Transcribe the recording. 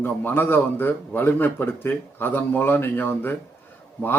உங்கள் மனதை வந்து வலிமைப்படுத்தி அதன் மூலம் நீங்கள் வந்து.